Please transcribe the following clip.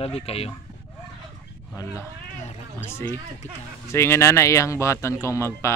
Grabe kayo. Wala. See? So ingon na iyang buhaton kung magpa.